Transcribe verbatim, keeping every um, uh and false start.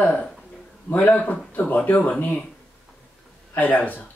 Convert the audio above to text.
महिलाको प्रतिनिधित्व घट्यो भन्ने आइरहेको छ।